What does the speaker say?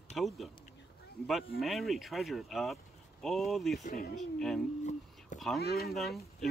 Told them. But Mary treasured up all these things and pondering them in.